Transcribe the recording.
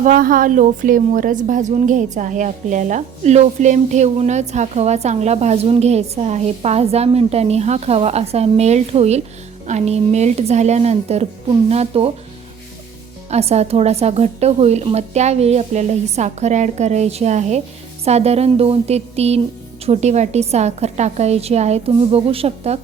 खवा हा लो फ्लेमवरच भाजून घ्यायचा आहे आपल्याला. लो फ्लेम ठेवूनच हा खवा चांगला भाजून घ्यायचा आहे. 5-10 मिनिटांनी हा खवा असा मेल्ट होईल आणि मेल्ट झाल्यानंतर पुन्हा तो असा थोडासा घट्ट होईल. मग त्यावेळी आपल्याला ही साखर ॲड करायची आहे. साधारण 2 ते 3 छोटी वाटी साखर टाकायची आहे. तुम्ही बघू शकता.